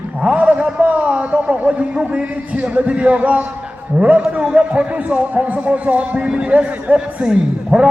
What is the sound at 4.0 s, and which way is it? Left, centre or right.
A woman's voice, right.